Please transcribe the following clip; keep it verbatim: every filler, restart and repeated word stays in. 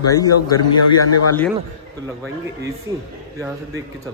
भाई अब गर्मियाँ भी आने वाली है ना, तो लगवाएंगे एसी। तो यहाँ से देख के चलो।